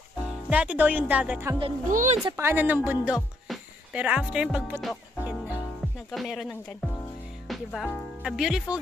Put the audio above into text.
Dati daw yung dagat hanggang dun sa paanan ng bundok. Pero after yung pagputok, yan na. Nagkameron ng ganito. Diba? A beautiful